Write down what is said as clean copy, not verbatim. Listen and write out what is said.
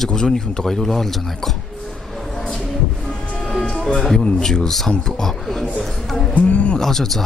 時52分とかいろいろあるじゃないか。43分。あ、じゃあ。